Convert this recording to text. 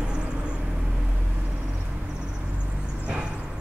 (no speech)